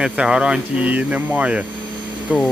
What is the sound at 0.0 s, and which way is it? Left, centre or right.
Speech, centre.